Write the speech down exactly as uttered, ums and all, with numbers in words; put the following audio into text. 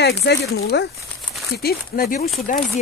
Я их завернула. Теперь наберу сюда землю.